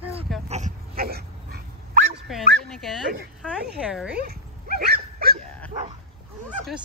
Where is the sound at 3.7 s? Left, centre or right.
Centre.